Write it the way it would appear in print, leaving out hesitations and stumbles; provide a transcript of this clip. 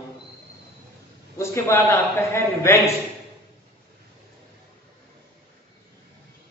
उसके बाद आपका है रिवेंज।